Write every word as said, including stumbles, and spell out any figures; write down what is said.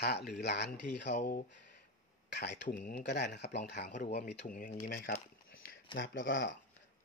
ระหรือร้านที่เขา ขายถุงก็ได้นะครับ ลองถามเขาดูว่ามีถุงอย่างนี้ไหมครับ นะครับ แล้วก็